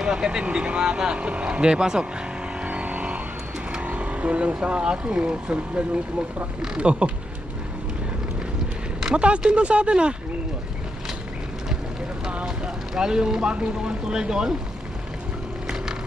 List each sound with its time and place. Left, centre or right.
0.0 s speech: right
2.6 s vehicle: right
3.8 s speech: right
9.0 s speech: right
12.4 s speech: centre